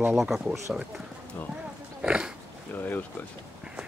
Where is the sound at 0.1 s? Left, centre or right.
Centre.